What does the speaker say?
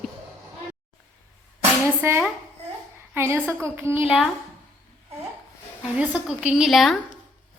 അനൂസേ, Anu's കുക്കിങ്ങിലാ, Anu's കുക്കിങ്ങിലാ.